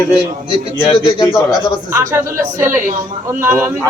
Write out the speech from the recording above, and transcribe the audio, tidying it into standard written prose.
যে পিচ্চিকে দিয়ে গাঁজা বেচতেছে। আসাদুলের ছেলে, ওর নাম আমি।